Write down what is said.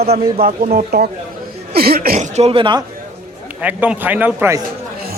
দামি বা কোনো টক চলবে না, একদম ফাইনাল প্রাইস।